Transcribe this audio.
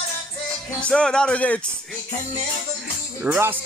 So that is it. Ras.